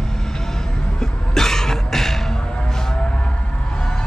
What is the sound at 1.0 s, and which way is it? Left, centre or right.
Music, centre.